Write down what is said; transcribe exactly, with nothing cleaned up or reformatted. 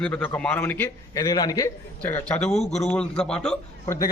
ప్రతి ఒక్క మానవునికి ఎదగడానికి చ- చదువు, గురువులతో పాటు కొద్దిగా.